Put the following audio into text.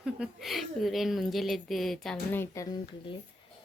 ಇವ್ರೇನು ಮುಂಜಾನೆ ಎದ್ದು ಚಾಲನ ಇಟ್ಟಾರ ನೋಡ್ರಿ ಇಲ್ಲಿ.